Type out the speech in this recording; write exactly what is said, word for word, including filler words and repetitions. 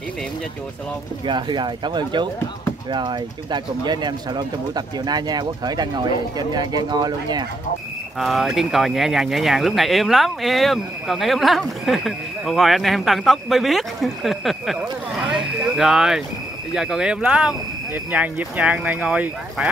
Kỷ niệm cho chùa Xà Lôn. Rồi rồi, cảm ơn chú. Rồi chúng ta cùng với anh em Xà Lôn trong buổi tập chiều nay nha. Quốc Khởi đang ngồi trên ghe ngo luôn nha. À, tiếng còi nhẹ nhàng nhẹ nhàng, lúc này im lắm, im, còn im lắm. Một hồi anh em tăng tốc mới biết. Rồi bây giờ còn im lắm, nhịp nhàng nhịp nhàng này ngồi khỏe.